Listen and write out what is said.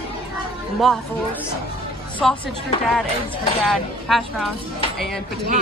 Waffles, sausage for dad, eggs for dad, hash browns, and potatoes.